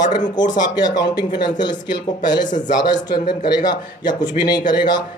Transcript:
Modern course आपके accounting financial skill को पहले से ज़्यादा स्ट्रेंथन करेगा या कुछ भी नहीं करेगा?